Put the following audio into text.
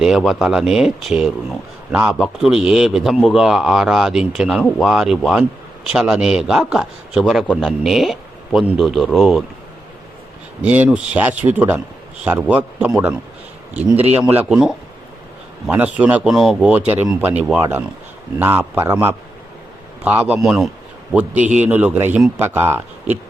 దేవతలనే చేరును. నా భక్తులు ఏ విధముగా ఆరాధించినను వారి వాంఛలనేగాక చివరకు నన్నే పొందుదురు. నేను శాశ్వతుడను, సర్వోత్తముడను, ఇంద్రియములకును మనస్సునకును గోచరింపని వాడను. నా పరమ భావమును బుద్ధిహీనులు గ్రహింపక.